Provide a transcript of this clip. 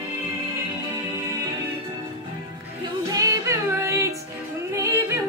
You may be right, you may be